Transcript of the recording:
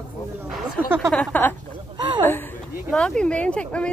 Ne yapayım, benim çekmeme